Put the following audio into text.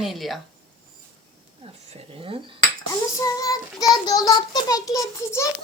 Vanilya. Aferin. Ama sonra da dolapta bekletecek.